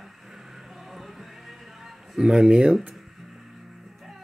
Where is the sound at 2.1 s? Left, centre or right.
Centre.